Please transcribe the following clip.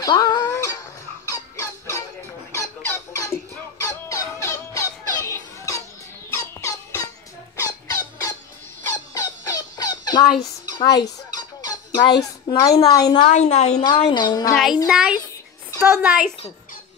Fuck. Nice, nice. Nice, nine, nine, nine, nine, nine, nine, nine. Nice, nice, 100 nice'ów.